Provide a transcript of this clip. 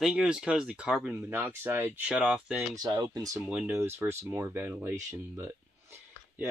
Think it was because the carbon monoxide shut off thing, so I opened some windows for some more ventilation, but yeah.